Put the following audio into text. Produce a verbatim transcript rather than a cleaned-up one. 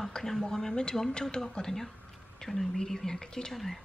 그냥 먹으면 맨 처음 엄청 뜨겁거든요. 저는 미리 그냥 이렇게 찢어놔요.